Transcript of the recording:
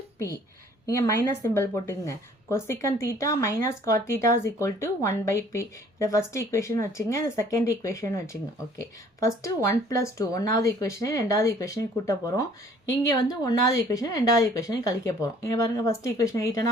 P. இங்கே minus simple போட்டுங்க. Cosecant theta minus cot theta is equal to 1 by p. இதை first equation வச்சுங்க, இந்த செகண்ட் equation வச்சுங்க. Okay, first 1 plus 2, ஒன்றாவது ஈக்குவேஷனை ரெண்டாவது ஈக்குவேஷன் கூட்ட போகிறோம். இங்கே வந்து ஒன்றாவது ஈக்குவேஷன் ரெண்டாவது ஈக்குவேஷன் கழிக்க போகிறோம். இங்கே பாருங்கள், ஃபஸ்ட் ஈக்குவேஷன் எயிட்டனா.